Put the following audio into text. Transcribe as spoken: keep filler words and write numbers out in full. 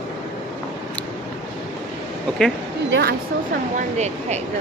Okay. Yeah, I saw someone they tag the.